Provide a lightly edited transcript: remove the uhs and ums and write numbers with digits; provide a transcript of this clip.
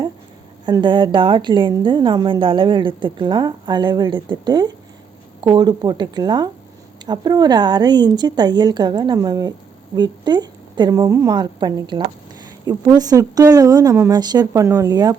அந்த டாட்லேருந்து நாம் இந்த அளவு எடுத்துக்கலாம். அளவு எடுத்துட்டு கோடு போட்டுக்கலாம். அப்புறம் ஒரு அரை இன்ச்சு தையலுக்காக நம்ம விட்டு திரும்பவும் மார்க் பண்ணிக்கலாம். இப்போது சுற்றளவு நம்ம மெஷர் பண்ணோம் இல்லையா?